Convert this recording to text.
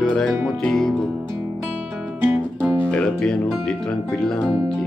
Era il motivo, era pieno di tranquillanti.